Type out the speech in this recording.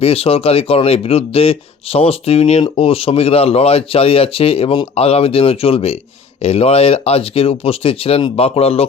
বেসরকারীকরণের বিরুদ্ধে সমস্ত ইউনিয়ন ও শ্রমিকরা লড়াই চালিয়ে যাচ্ছে এবং আগামী দিনেও চলবে। এই লড়াইয়ের আজকের উপস্থিত ছিলেন বাঁকুড়া লোক।